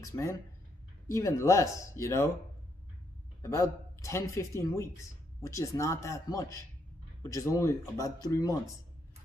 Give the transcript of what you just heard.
Man. Even less, you know, about 10-15 weeks, which is not that much, which is only about 3 months.